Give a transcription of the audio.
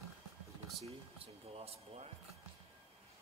As you can see, it's in gloss black.